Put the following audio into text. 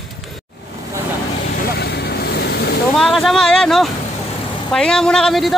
So mga kasama, ayan, no. Pahinga muna kami dito.